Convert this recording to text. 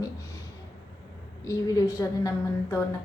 ಈ ವಿಡಿಯೋ ಇಷ್ಟ ಆದರೆ ನಮ್ಮಂಥವ್ರನ್ನ.